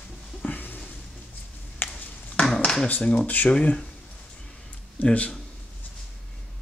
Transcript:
Right, the first thing I want to show you is